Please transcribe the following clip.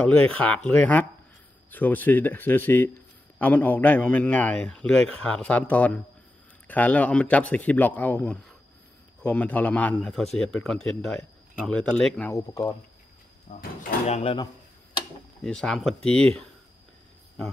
เลื่อยขาดเลื่อยหัก เพื่อสิเอามันออกได้ บ่แม่นง่าย เลื่อยขาดสามตอน ขาดแล้วเอามาจับใส่คลิปล็อกเอา ความมันทรมานนะ เท่าสิเฮ็ดเป็นคอนเทนต์ได้เนาะ เลื่อยตัดเหล็กนะ อุปกรณ์เนาะ สองอย่างแล้วเนาะ มีสามขวดตีเนาะ